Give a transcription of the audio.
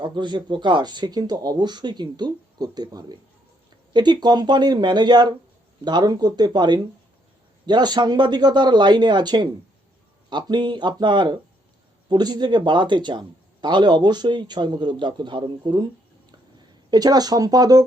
অগ্রসে প্রকাশ, সে কিন্তু অবশ্যই কিন্তু করতে পারবে। এটি কোম্পানির ম্যানেজার ধারণ করতে পারেন। যারা সাংবাদিকতার লাইনে আছেন, আপনি আপনার পরিচিতিকে বাড়াতে চান, তাহলে অবশ্যই ছয়মুখী রুদ্রাক্ষ ধারণ করুন। এছাড়া সম্পাদক।